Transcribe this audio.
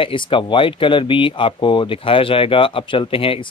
इसका white colour भी आपको दिखाया जाएगा। अब चलते हैं।